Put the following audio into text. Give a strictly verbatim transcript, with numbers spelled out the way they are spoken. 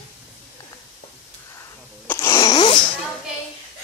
Ah, ok.